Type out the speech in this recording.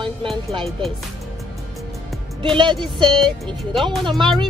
Ointment like this. The lady said, if you don't want to marry